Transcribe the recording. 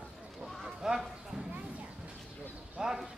Bak. Bak.